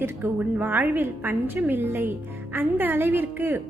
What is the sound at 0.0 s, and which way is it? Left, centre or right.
Speech, right.